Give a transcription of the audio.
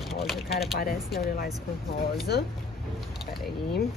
Rosa, cara, parece, né, o lilás com rosa. Peraí.